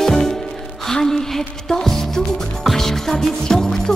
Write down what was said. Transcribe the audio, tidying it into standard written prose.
Hani hep dosttuk, aşkta biz yoktuk.